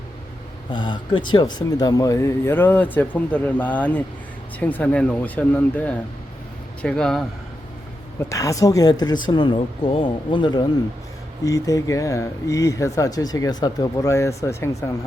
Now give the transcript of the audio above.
끝이 없습니다. 뭐 여러 제품들을 많이 생산해 놓으셨는데 제가 다 소개해 드릴 수는 없고, 오늘은 이 댁에 이 회사 주식회사 더보라에서 생산한